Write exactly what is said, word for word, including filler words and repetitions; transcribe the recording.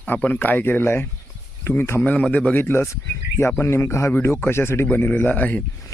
आपण काय केलेलं आहे. तुम्ही थंबनेलमध्ये बघितलंच की आपण नेमका हा व्हिडिओ कशासाठी बनवलेला आहे.